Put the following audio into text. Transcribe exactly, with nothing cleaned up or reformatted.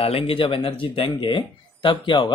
डालेंगे, जब एनर्जी देंगे तब क्या होगा?